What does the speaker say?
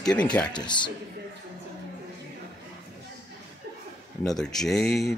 Giving cactus. Another jade.